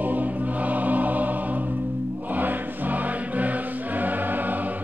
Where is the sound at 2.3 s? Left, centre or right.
Right.